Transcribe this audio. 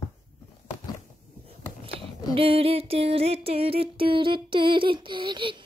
Do do do do do do do do do.